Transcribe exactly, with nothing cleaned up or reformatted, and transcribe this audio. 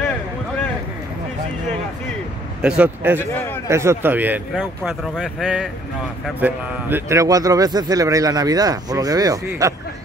Eso, es, eso está bien. Tres o cuatro veces nos hacemos la... Tres o cuatro veces celebráis la Navidad, por lo que veo. Sí.